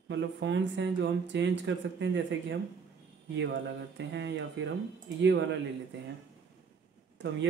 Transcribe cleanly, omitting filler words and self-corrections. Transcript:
मतलब फ़ॉन्ट्स हैं जो हम चेंज कर सकते हैं। जैसे कि हम ये वाला करते हैं या फिर हम ये वाला ले लेते हैं। तो हम ये